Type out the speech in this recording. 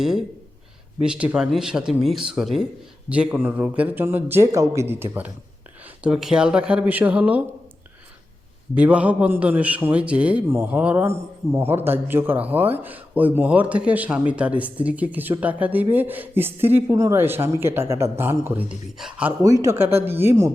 বৃষ্টি পানির সাথে মিক্স করে যে কোনো রোগের জন্য যে কাউকে দিতে পারেন। তবে খেয়াল রাখার বিষয় হলো, বিবাহ বন্ধনের সময় যে মোহর ধার্য করা হয়, ওই মোহর থেকে স্বামী তার স্ত্রীকে কিছু টাকা দিবে, স্ত্রী পুনরায় স্বামীকে টাকাটা দান করে দিবে, আর ওই টাকাটা দিয়ে।